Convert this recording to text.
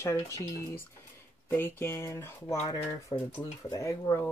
Cheddar cheese, bacon, water for the glue for the egg roll.